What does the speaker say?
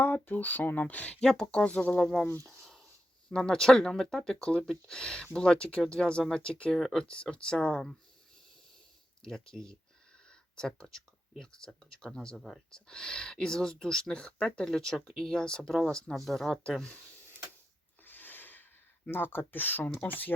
Капюшоном. Я показувала вам на начальному етапі, коли була тільки одв'язана тільки оця, як її, цепочка, як цепочка називається, із воздушних петелечок, і я собралась набирати на капюшон. Ось я.